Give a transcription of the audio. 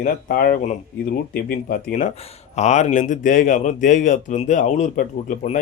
தாழகுணம். இது ரூட் எப்படின்னு பார்த்தீங்கன்னா ஆறுலேருந்து தேவிகாபுரம், தேவிகாபுரத்துலேருந்து அவலூர்பேட்டை ரூட்டில் போனால்.